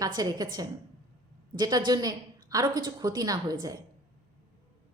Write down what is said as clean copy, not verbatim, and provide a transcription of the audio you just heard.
কাছে রেখেছেন, যেটার জন্যে আরও কিছু ক্ষতি না হয়ে যায়।